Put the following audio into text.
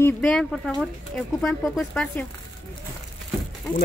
Y vean, por favor, ocupan poco espacio.